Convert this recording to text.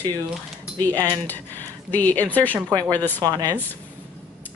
To the end, the insertion point where the swan is.